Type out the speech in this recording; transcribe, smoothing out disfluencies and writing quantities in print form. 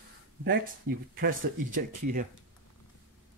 Next, you press the eject key here.